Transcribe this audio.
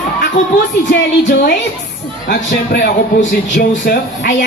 Ako po si Jelly Joyce. At syempre ako po si Joseph. Ayan.